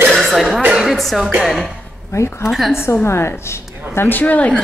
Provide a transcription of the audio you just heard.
It was like, wow, you did so good. Why are you coughing so much? Them two are like.